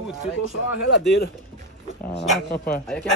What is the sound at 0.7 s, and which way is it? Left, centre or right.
Speech, left.